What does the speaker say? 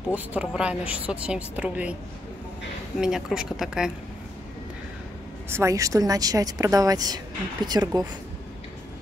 Постер в раме 670 рублей. У меня кружка такая. Свои, что ли, начать продавать? Петергоф.